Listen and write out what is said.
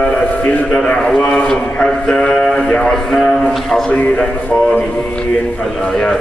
تلك دعواهم حتى جعلناهم حصيدا خامدين. الآيات.